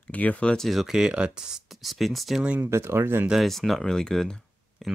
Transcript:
Gigaflux is okay at spin stealing, but other than that, it's not really good, in